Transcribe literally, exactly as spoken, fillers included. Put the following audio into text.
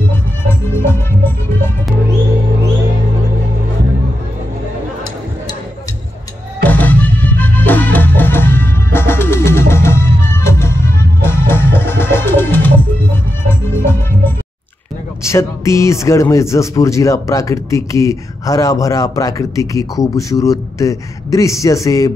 छत्तीसगढ़ में जशपुर जिला प्रकृति की हरा भरा प्रकृति की खूबसूरत दृश्य से।